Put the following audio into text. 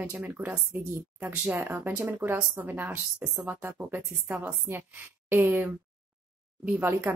Benjamin Kuras vidí. Takže Benjamin Kuras, novinář, spisovatel, publicista, vlastně i bývalý